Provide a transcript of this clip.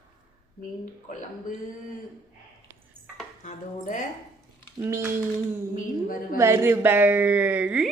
மீன் குழம்பு, அதோட மீன் மீன் வறுவல். வறுவல்.